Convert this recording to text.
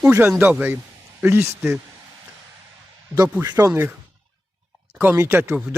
Urzędowej listy dopuszczonych komitetów.